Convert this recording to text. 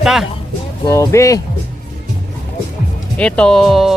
Ta, gobe. Ito.